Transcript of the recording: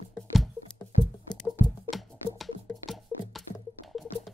(no speech)